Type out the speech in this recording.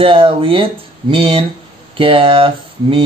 زاوية مين؟ كاف.